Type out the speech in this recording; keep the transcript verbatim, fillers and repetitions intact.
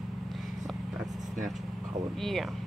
That's its natural color. Yeah.